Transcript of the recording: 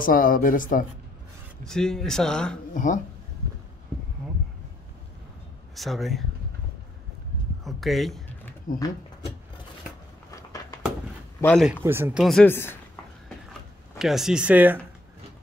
A ver esta. Sí, esa A. Ajá. Esa B. Ok. Vale, pues entonces que así sea.